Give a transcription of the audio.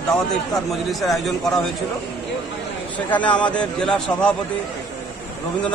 দাওয়াত ইফতার মজলিসের আয়োজন করা হয়েছিল। সেখানে আমাদের জেলার সভাপতি রবীন্দ্রনাথ।